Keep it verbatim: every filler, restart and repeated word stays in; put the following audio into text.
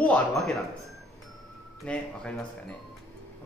うあるわけなんです。ね、わかりますかね。